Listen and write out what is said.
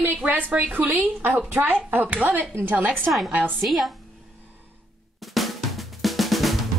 Make raspberry coulis. I hope you try it. I hope you love it. Until next time, I'll see ya.